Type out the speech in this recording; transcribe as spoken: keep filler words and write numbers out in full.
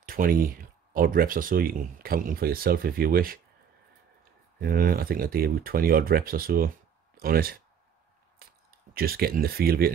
twenty odd reps or so. You can count them for yourself if you wish. Uh, I think I did about twenty odd reps or so on it, just getting the feel of it.